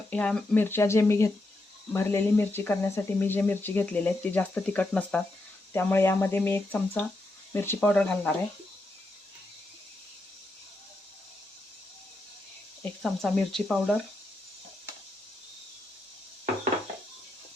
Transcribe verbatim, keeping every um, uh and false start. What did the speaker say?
ह्या मिरच्या जे मी घेत भरलेली मिरची करण्यासाठी मी जे मिरची घेतलेली आहेत ती जास्त तिखट नसतात, त्यामुळे यामध्ये मी एक चमचा मिरची पावडर घालणार आहे. एक चमचा मिरची पावडर.